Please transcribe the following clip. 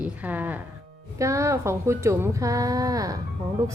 ค่ะ9ของครูจุ๋มค่ะ ของลูก